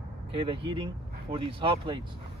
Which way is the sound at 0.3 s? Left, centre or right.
Centre.